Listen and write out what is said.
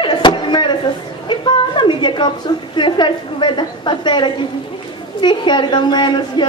Καλημέρα σας. Είπα να μην διακόψω την ευχάριστη κουβέντα πατέρα και γη. Τι χαριτωμένος γιος.